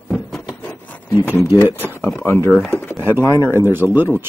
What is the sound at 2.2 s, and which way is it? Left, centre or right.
Speech, left.